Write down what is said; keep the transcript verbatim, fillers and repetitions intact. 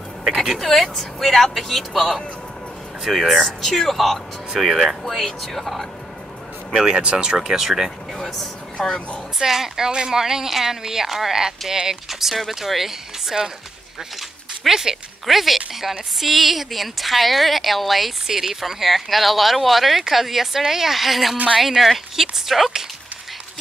I, I can do it without the heat, Willow. I feel you there. It's too hot. I feel you there. Way too hot. Millie had sunstroke yesterday. It was horrible. It's uh, early morning and we are at the observatory. So Griffith. Griffith, Griffith. Gonna see the entire L A city from here. Got a lot of water because yesterday I had a minor heat stroke.